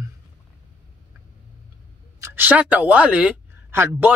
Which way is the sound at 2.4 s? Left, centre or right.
Right.